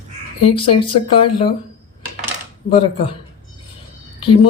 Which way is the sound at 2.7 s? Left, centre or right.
Centre.